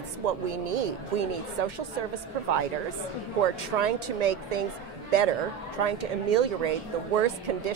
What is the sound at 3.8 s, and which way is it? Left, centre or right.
Speech, right.